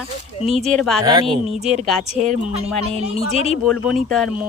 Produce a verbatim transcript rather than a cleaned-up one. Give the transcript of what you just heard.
নিজের বাগানে নিজের গাছের, মানে নিজেরই বলবো নি তার।